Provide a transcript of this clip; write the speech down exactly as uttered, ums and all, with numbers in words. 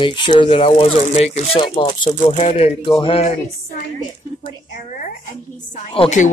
Make sure that I wasn't making something up. So go ahead and go ahead and He signed it. He put error and he signed Okay. it.